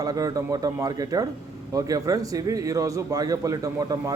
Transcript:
Kalakada tomato market yard. Okay friends, ఇవి ఈరోజు Bagepalli tomato.